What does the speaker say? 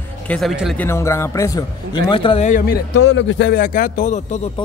Que esa bicha le tiene un gran aprecio. Y muestra de ello, mire, todo lo que usted ve acá, todo, todo, todo.